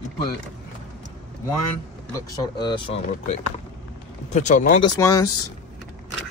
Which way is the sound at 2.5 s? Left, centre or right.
Centre.